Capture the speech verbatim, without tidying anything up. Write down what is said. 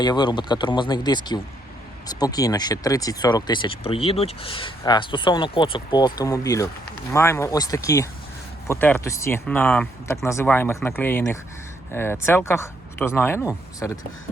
Є вироботка тормозних дисків, спокійно ще тридцять-сорок тисяч проїдуть. Стосовно коцок по автомобілю, маємо ось такі потертості на так називаємих наклеєних целках. Хто знає, ну, серед